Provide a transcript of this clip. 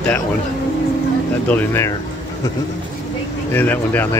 That one, that building there, and that one down there.